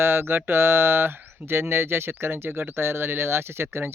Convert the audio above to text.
गट ज्या शेतकऱ्यांचे गट तयार झालेले आहेत अशा शेतकऱ्यांचे.